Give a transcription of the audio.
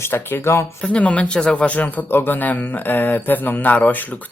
Takiego. W pewnym momencie zauważyłem pod ogonem pewną narośl,